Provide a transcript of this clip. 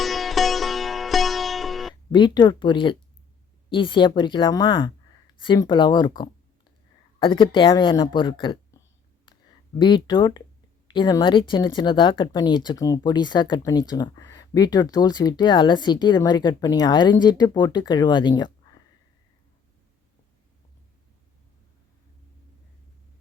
Beetroot பொரியல் ஈஸியாக பொரிக்கலாமா? சிம்பிளாகவும் இருக்கும். அதுக்கு தேவையான பொருட்கள்: பீட்ரூட் இந்த மாதிரி சின்ன சின்னதாக கட் பண்ணி வச்சுக்கோங்க, பொடிசாக கட் பண்ணி வச்சுக்கோங்க. பீட்ரூட் தோல் சீவிட்டு அலசிட்டு இது மாதிரி கட் பண்ணி அரிஞ்சிட்டு போட்டு கழுவாதீங்க.